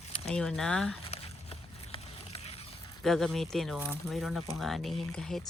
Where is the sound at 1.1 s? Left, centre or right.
Centre.